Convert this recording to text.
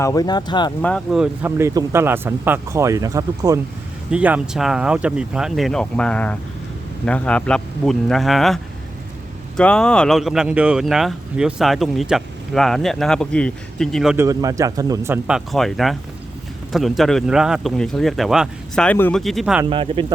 ไว้น่าทานมากเลยทำเลตรงตลาดสันป่าข่อยนะครับ ทุกคนนิยามเช้าจะมีพระเนนออกมานะครับ รับบุญนะฮะ ก็เรากำลังเดินนะเลี้ยวซ้ายตรงนี้จากร้านเนี่ยนะครับเมื่อกี้จริง ๆ เราเดินมาจากถนนสันป่าข่อยนะ ถนนเจริญราษฎร์ตรงนี้เขาเรียกแต่ว่าซ้ายมือเมื่อกี้ที่ผ่านมาจะเป็น